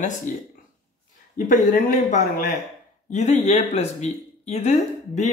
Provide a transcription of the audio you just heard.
A. இப்போ இது ரெண்டுலையும் பாருங்களேன், இது ஏ ப்ளஸ் பி, இது பி.